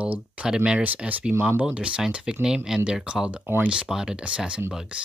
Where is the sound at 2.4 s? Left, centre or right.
Centre.